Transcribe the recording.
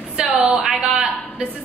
So I got, this is